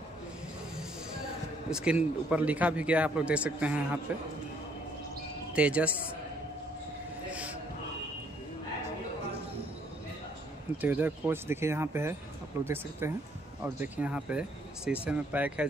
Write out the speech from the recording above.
इसके ऊपर लिखा भी गया है, आप लोग देख सकते हैं यहाँ पे तेजस कोच देखिए यहाँ पे है, आप लोग देख सकते हैं। और देखिए यहाँ पे शीशे में पैक है।